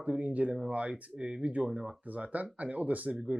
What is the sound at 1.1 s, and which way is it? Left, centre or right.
Speech, centre.